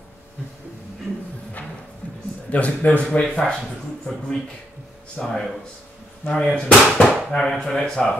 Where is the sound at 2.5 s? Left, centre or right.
Left.